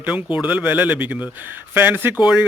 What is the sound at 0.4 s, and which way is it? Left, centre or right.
Speech, centre.